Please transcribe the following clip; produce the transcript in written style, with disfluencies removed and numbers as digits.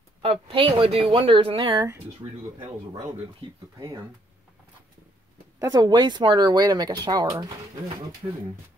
A paint would do wonders in there. Just redo the panels around it and keep the pan. That's a way smarter way to make a shower. Yeah, no kidding.